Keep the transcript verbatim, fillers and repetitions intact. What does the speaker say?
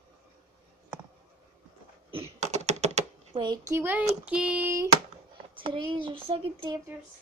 Wakey, wakey! Today's your second day of your